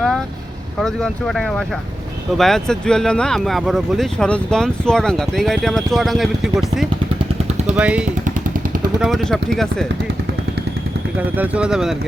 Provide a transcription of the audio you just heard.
সরোজগঞ্জ চুয়াডাঙ্গা বাসা। তো ভাই হচ্ছে জুয়েল রানা, আমি আবারও বলি সরোজগঞ্জ চুয়াডাঙ্গা। তো এই গাড়িটি আমরা চুয়াডাঙ্গায় বিক্রি করছি। তো ভাই, তো মোটামুটি সব ঠিক আছে? জি। ঠিক আছে, তাহলে চলে যাবেন আর কি।